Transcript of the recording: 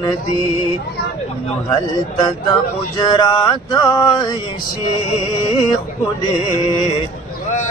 دي، نو هلته د حجرات عایشې ښکلې.